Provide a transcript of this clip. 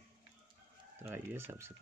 तो आइए सबसे।